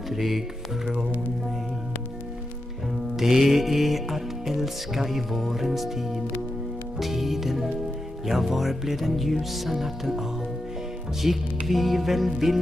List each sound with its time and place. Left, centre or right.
0.1 s music: centre
3.2 s music: centre